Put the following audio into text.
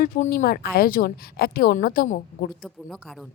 পূর্ণিমার আয়োজন একটি অন্যতম গুরুত্বপূর্ণ কারণ।